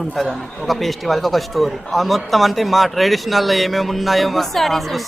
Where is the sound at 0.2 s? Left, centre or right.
Centre.